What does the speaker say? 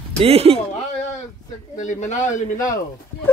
Sí. Eliminado, eliminado.